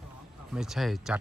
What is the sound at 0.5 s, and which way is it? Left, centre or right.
Speech, centre.